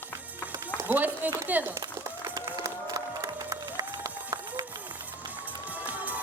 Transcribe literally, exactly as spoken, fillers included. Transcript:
Восьмий будинок.